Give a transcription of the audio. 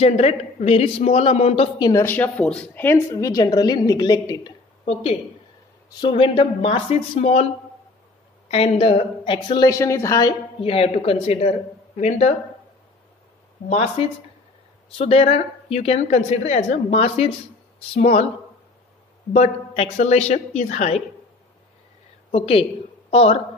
Generate very small amount of inertia force, hence we generally neglect it. Okay, so when the mass is small and the acceleration is high, you have to consider. When the mass is, so there are, you can consider as a mass is small but acceleration is high, okay, or